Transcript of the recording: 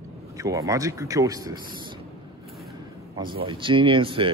今日はマジック教室です。まずは1、2年生。